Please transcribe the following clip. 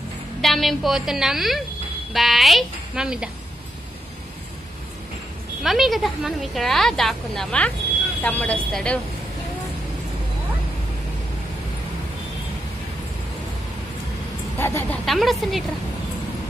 దా మేము పోతున్నాం, bye mummy. దా mummy కదా, మనం ఇక్కడ దాక్కుందామా, తమ్ముడు వస్తాడు. దా దా దా, తమ్ముడు వస్తుంది ఇట్రా.